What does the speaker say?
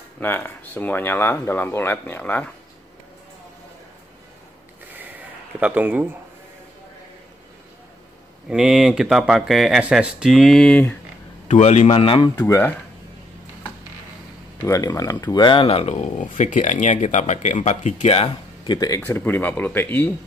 Nah, semua nyala, dalam lampu LED nyala. Kita tunggu. Ini kita pakai SSD 2562. 2562, lalu VGA-nya kita pakai 4 GB GTX 1050 Ti.